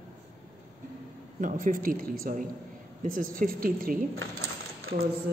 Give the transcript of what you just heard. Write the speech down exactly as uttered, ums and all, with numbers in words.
No, fifty-three, sorry. This is fifty-three because